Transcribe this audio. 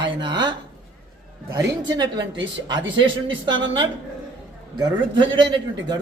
ఆయన ధరించినటువంటి ఆదిశేషుణ్ణి ఇస్తానన్నాడు, గరుడధ్వజుడైనటువంటి.